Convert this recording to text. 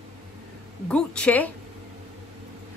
Gucci.